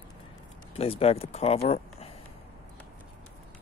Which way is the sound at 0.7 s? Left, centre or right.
Left.